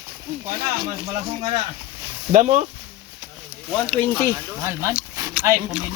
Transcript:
Wala, mas malasong nga na. Damo? 120. Mahal man. Ay, pumili.